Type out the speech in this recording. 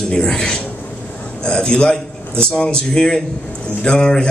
A new record. If you like the songs you're hearing and you don't already